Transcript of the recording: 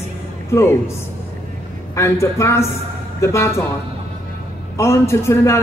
Close and to pass the baton on to Trinidad.